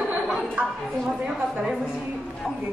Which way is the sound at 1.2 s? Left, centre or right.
Centre.